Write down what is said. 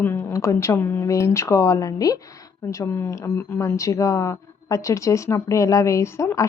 కొంచెం వేయించుకోవాలండి. కొంచెం మంచిగా పచ్చడి చేసినప్పుడు ఎలా వేయిస్తాం.